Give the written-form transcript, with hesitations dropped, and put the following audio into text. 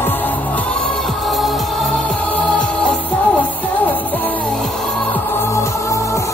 어서 어서.